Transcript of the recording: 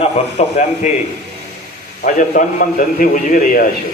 ભક્તો પ્રેમથી આજે તન મન ધનથી ઉજવી રહ્યા છે.